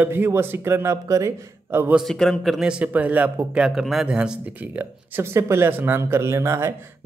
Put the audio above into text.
अभी वशीकरण आप करें और वशीकरण करने से पहले आपको क्या करना है ध्यान से देखिएगा। सबसे पहले स्नान कर लेना है।